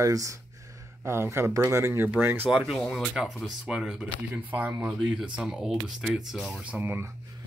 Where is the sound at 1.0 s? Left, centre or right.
Right.